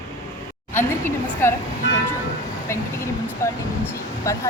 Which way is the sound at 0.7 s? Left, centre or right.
Centre.